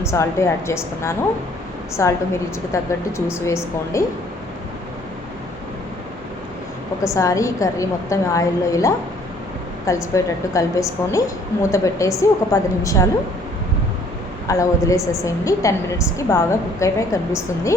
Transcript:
Salt add చేసుకున్నాను. Salt మీ రుచికి తగ్గట్టు చూసి వేసుకోండి. ఒకసారి ఈ కర్రీ మొత్తం ఆయిల్లో ఇలా కలిసిపోయేటట్టు కలిపేసుకొని మూత పెట్టేసి ఒక 10 నిమిషాలు అలా వదిలేసేసేయండి. 10 మినిట్స్కి బాగా కుక్ అయిపోయి కనిపిస్తుంది.